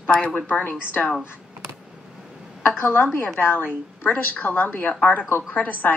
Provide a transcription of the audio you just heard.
By a wood-burning stove. A Columbia Valley, British Columbia article criticized.